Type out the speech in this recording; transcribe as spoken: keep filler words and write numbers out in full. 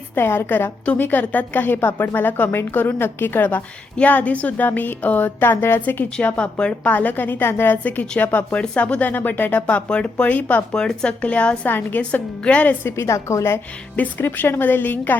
तयार करा. तुम्ही करतात का हे पापड? मला कमेंट करून नक्की कळवा. याआधीसुद्धा मी तांदळाचे खिचिया पापड, पालक आणि तांदळाचे खिचिया पापड, साबुदाणा बटाटा पापड, पळी पापड, चकल्या, सांडगे सगळ्या रेसिपी दाखवल्या आहे. डिस्क्रिप्शनमध्ये लिंक आहे.